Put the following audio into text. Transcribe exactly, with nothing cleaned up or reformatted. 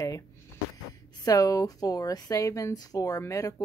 So for savings for medical.